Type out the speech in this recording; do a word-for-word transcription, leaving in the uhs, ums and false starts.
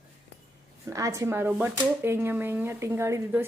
આ છે મારો બટો, એ અહીંયા મેં અહીંયા ટીંગાડી દીધો છે.